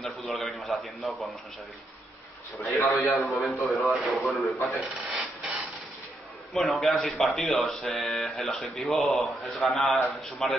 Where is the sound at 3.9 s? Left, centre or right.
Centre.